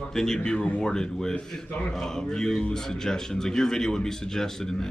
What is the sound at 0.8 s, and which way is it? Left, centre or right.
A man's voice, centre.